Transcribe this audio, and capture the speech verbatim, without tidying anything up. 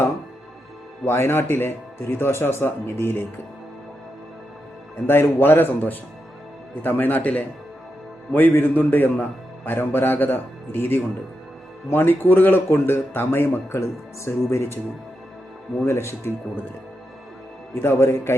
വയനാട്ടിലെ ദുരിതാശ്വാസ നിധിയിലേക്ക്. എന്തായാലും വളരെ സന്തോഷം. ഈ തമിഴ്നാട്ടിലെ മൊയ് വിരുന്നുണ്ട് എന്ന പരമ്പരാഗത രീതി കൊണ്ട് മണിക്കൂറുകളെ കൊണ്ട് തമിഴ് മക്കൾ സ്വരൂപരിച്ചത് മൂന്ന് ലക്ഷത്തിൽ കൂടുതൽ. ഇതവർ.